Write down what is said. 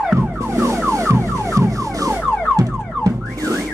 (no speech)